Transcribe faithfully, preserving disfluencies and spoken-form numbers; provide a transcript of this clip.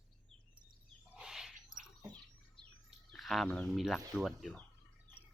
ข้ามแล้วมันมีหลักลวดอยู่